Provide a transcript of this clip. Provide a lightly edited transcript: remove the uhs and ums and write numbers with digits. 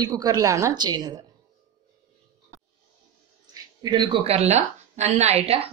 കുക്കറിലാണ് ചെയ്യുന്നത്. ഇഡ്ഡലി കുക്കറിൽ നന്നായിട്ട്